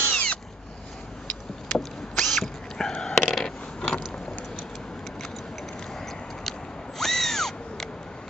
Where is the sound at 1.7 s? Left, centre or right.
Centre.